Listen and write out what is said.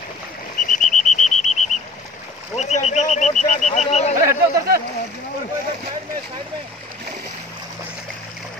Board से हट जाओ, बोर्ड से हट जाओ। अरे हट जाओ उधर से। साइड में, साइड में।